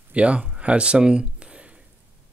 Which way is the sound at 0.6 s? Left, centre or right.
Right.